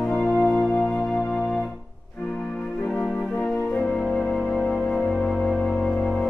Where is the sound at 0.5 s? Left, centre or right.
Centre.